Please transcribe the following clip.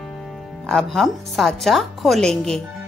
अब हम सांचा खोलेंगे।